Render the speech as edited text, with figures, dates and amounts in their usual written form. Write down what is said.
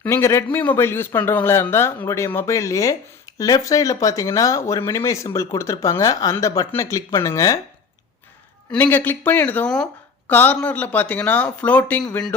நீங்கள் Redmi mobile use பண்ணுறவங்களா இருந்தால் உங்களுடைய மொபைல்லையே லெஃப்ட் சைடில் பார்த்தீங்கன்னா ஒரு மினிமைஸ் சிம்பிள் கொடுத்துருப்பாங்க. அந்த பட்டனை கிளிக் பண்ணுங்கள். நீங்கள் கிளிக் பண்ணிட்டதும் கார்னரில் பார்த்தீங்கன்னா ஃப்ளோட்டிங் விண்டோ.